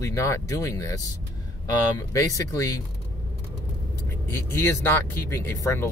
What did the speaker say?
Not doing this. Basically, he is not keeping a friendly.